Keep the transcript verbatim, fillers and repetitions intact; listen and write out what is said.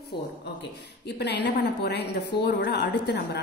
Four. Okay, இப்போ நான் என்ன பண்ண போகிறேன்? இந்த ஃபோரோட அடுத்த நம்பர்.